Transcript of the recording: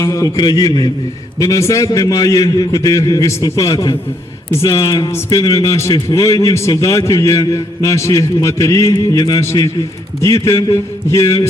України, бо назад немає куди відступати. За спинами наших воїнів, солдатів є наші матері, є наші діти, є.